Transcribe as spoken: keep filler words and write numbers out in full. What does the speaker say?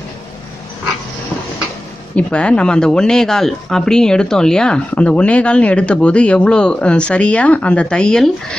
இப்போ நம்ம அந்த ஒன்னே கால் அப்படின்னு எடுத்தோம் இல்லையா, அந்த ஒன்னே கால்னு எடுத்த போது எவ்வளோ சரியாக அந்த தையல்.